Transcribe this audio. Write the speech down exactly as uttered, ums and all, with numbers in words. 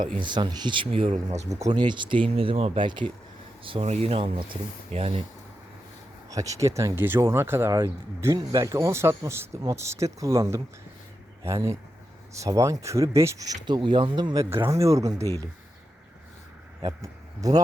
İnsan hiç mi yorulmaz? Bu konuya hiç değinmedim ama belki sonra yine anlatırım. Yani hakikaten gece ona kadar, dün belki on saat motosiklet kullandım. Yani sabahın körü beş buçukta uyandım ve gram yorgun değilim. Ya buna